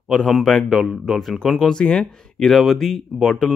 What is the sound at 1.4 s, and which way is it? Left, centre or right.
Speech, centre.